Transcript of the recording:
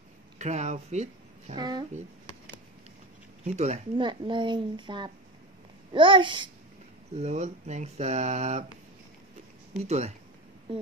Clownfish clownfish นี่ตัวอะไร แมลงสาบ Roach. Roach แมงสาบ นี่ตัวอะไร?